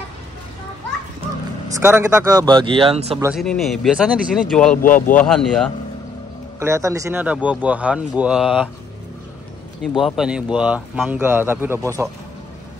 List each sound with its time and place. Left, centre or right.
1.8 s speech: centre
3.3 s speech: centre
4.8 s speech: left
5.1 s speech: centre
6.6 s speech: centre
9.9 s speech: centre